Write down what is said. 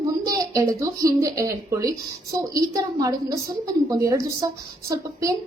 ಮುಂದೆ ಎಳೆದು ಹಿಂದೆ ಎಳ್ಕೊಳ್ಳಿ. ಸೊ ಈ ಥರ ಮಾಡೋದ್ರಿಂದ ಸ್ವಲ್ಪ ನಿಮ್ಗೊಂದು 2 ದಿವಸ ಸ್ವಲ್ಪ ಪೇನ್.